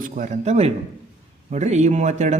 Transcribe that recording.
Square ಅಂತ ಬರೀಬೇಕು. ನೋಡಿರಿ, ಈ 32.